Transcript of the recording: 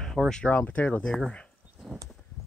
Horse-drawn potato digger.